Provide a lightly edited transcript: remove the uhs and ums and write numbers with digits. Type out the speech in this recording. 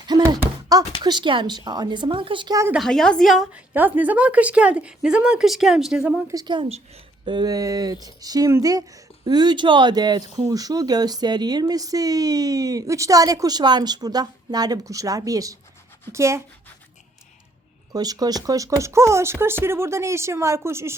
Hemen ah, kış gelmiş. Aa, ne zaman kış geldi? Daha yaz ya. Yaz, ne zaman kış geldi? Ne zaman kış gelmiş? Ne zaman kış gelmiş? Evet. Şimdi 3 adet kuşu gösterir misin? 3 tane kuş varmış burada. Nerede bu kuşlar? 1, 2. Koş koş koş koş koş. Kış günü burada ne işin var? Kuş 3.